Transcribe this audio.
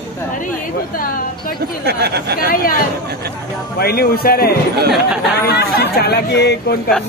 अरे, येत होता, कट केला. काय यार. वहिनी हुशार आहे, वहिनीची चालाकी कोण करणार.